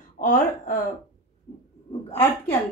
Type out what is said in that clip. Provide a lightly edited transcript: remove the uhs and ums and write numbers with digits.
और अर्थ के अंदर।